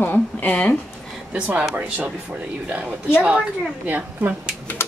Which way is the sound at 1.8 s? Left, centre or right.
Right.